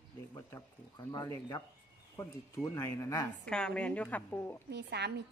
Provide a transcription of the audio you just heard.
เลขบ่จับคู่ คันว่าเลขดับ คนสิสูนให้นั่นนะ ค่ะ แม่นอยู่ค่ะปู่ มี 3 มี